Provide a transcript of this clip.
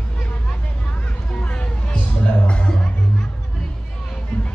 Bismillahirrahmanirrahim.